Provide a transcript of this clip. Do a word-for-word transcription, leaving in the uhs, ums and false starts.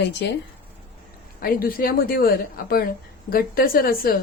आहे आणि दुसऱ्या मुदीवर आपण घट्टसर असं.